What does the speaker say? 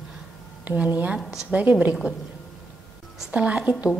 Dengan niat sebagai berikut. Setelah itu,